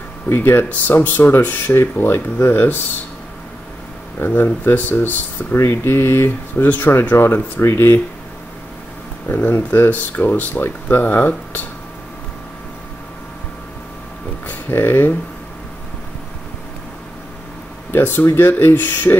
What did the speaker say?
We get some sort of shape like this. And then this is 3D. So I'm just trying to draw it in 3D. And then this goes like that. Okay. Yeah, so we get a shape.